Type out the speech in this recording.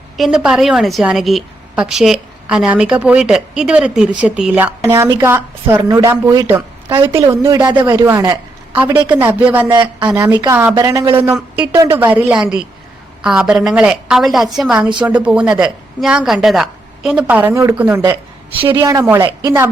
എന്ന് പറയുവാണ് ജാനകി. പക്ഷേ അനാമിക പോയിട്ട് ഇതുവരെ തിരിച്ചെത്തിയില്ല. അനാമിക സ്വർണ്ണിടാൻ പോയിട്ടും കഴുത്തിൽ ഒന്നും ഇടാതെ വരുവാണ്. അവിടേക്ക് നവ്യ വന്ന് അനാമിക ആഭരണങ്ങളൊന്നും ഇട്ടോണ്ട് വരില്ല ആന്റി, ആഭരണങ്ങളെ അവളുടെ അച്ഛൻ വാങ്ങിച്ചോണ്ട് പോകുന്നത് ഞാൻ കണ്ടതാ എന്ന് പറഞ്ഞു കൊടുക്കുന്നുണ്ട്. ശരിയാണോ മോളെ, ഈ